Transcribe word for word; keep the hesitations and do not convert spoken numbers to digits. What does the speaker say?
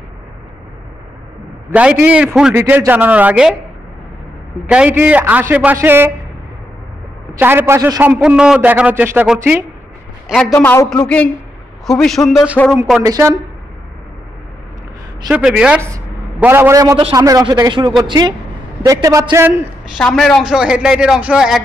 গাড়িটির full details জানানোর আগে গাড়িটির আশেপাশে চারপাশে সম্পূর্ণ দেখানোর চেষ্টা করছি। একদম আউটলুকিং খুবই সুন্দর, শোরুম কন্ডিশন। সুপ্রিয় ভিউয়ার্স, বরাবরের মতো সামনের অংশ থেকে শুরু করছি। দেখতে পাচ্ছেন সামনের অংশ, হেডলাইটের অংশ।